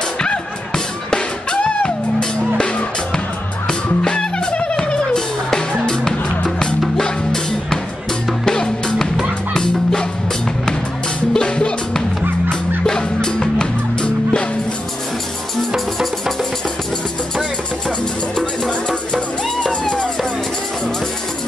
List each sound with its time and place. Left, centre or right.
1.6 s music: left
4.7 s music: centre
8.5 s music: centre
11.3 s music: left
15.7 s music: centre
18.6 s music: centre
19.1 s music: left